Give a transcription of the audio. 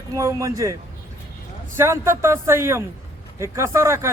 म्हणजे शांतता, संयम हे कसा राखायचा.